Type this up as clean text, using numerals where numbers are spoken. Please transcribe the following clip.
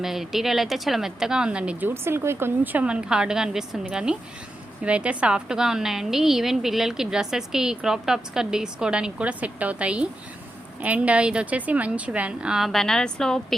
Material అయితే చాలా మెత్తగా ఉందండి. జూట్ సిల్క్ కొంచెం మనకి హార్డ్గా అనిపిస్తుంది, కానీ ఇవైతే సాఫ్ట్గా ఉన్నాయండి. ఈవెన్ పిల్లలకి డ్రెస్సెస్కి క్రాప్ టాప్స్గా తీసుకోవడానికి కూడా సెట్ అవుతాయి. అండ్ ఇది వచ్చేసి మంచి బనారస్లో.